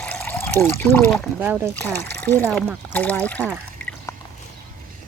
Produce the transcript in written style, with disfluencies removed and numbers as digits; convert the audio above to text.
ปุ๋ยขี้วัวของเราเลยค่ะ ที่เราหมักเอาไว้ค่ะ